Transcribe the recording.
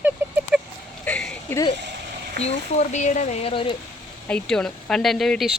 ഇത് U4Bയുടെ വേറൊരു ഐറ്റമാണ്. പണ്ട് എന്റെ വീട്ടിൽ.